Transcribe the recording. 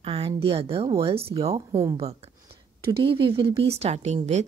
and the other was your homework. Today we will be starting with